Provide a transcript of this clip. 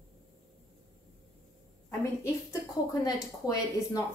I mean, if the coconut coir is not